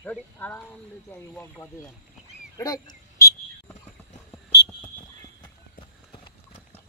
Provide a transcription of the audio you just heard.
Ready, आरामले चाहिँ walk गर्दै जानु। रेडी।